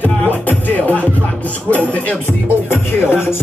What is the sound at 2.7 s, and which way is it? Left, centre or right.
Speech, left.